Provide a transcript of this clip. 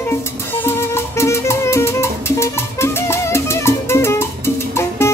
(no speech)